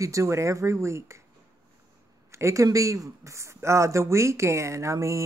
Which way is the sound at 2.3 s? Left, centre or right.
Right.